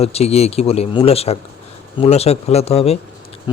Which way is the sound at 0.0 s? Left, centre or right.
Left.